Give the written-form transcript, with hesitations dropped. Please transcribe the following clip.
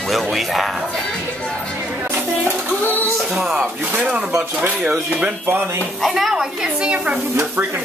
Will we have? Stop. You've been on a bunch of videos. You've been funny. I know. I can't sing in front of people. You're freaking